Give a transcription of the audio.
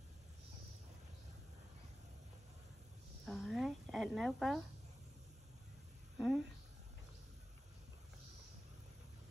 ហើយឆ្អែតនៅបើ?